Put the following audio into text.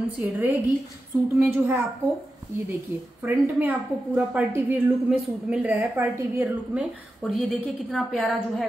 Shade रहेगी। Suit में जो है आपको ये देखिए फ्रंट में आपको पूरा party wear look में सूट मिल रहा है, party wear look में। और ये देखिए कितना प्यारा जो है।